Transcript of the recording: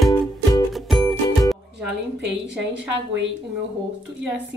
Já limpei, já enxaguei o meu rosto e assim